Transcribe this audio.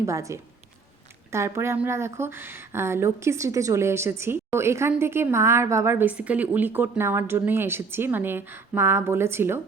বাজে। তারপরে আমরা দেখো লক্ষ্মীশ্রীতে চলে এসেছি। তো এখান থেকে মা আর বাবার বেসিক্যালি উলিকোট নেওয়ার জন্যই এসেছি, মানে মা বলেছিল।